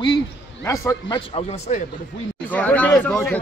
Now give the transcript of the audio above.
We, that's like, I was gonna say it, but if we Go ahead.